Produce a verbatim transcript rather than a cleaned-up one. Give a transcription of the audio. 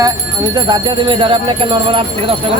আমি যে দাঁত দিয়ে দেবো, ধরে আপনাকে নর্মাল আট থেকে দশটা করে।